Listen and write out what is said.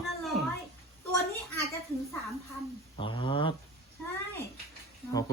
ละ100ตัวนี้อาจจะถึง3,000 อ๋อ ใช่ ขอบ